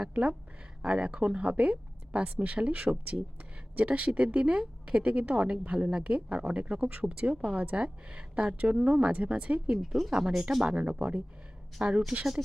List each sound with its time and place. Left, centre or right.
0.0 s speech: right
10.1 s speech: centre
10.8 s speech: right